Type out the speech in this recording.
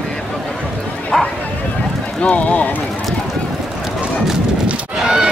No, home.